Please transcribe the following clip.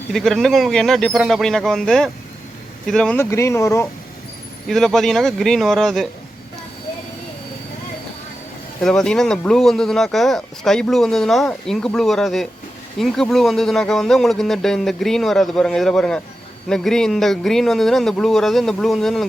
இதுக்கு ரெண்டுக்கும் உங்களுக்கு என்ன டிஃப்ரெண்ட் அப்படின்னாக்கா வந்து இதில் வந்து க்ரீன் வரும், இதில் பார்த்தீங்கன்னாக்கா க்ரீன் வராது. இதில் பார்த்தீங்கன்னா இந்த ப்ளூ வந்ததுனாக்கா ஸ்கை ப்ளூ வந்ததுன்னா இங்கு ப்ளூ வராது. இங்கு ப்ளூ வந்ததுனாக்கா வந்து உங்களுக்கு இந்த க்ரீன் வராது. பாருங்கள், இதில் பாருங்கள், இந்த க்ரீன் வந்ததுன்னா இந்த ப்ளூ வராது, இந்த ப்ளூ வந்ததுன்னா இந்த